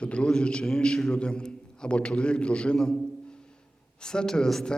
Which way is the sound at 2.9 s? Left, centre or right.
Centre.